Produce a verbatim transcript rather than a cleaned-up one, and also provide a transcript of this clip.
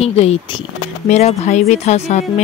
गई थी। मेरा भाई भी था साथ में।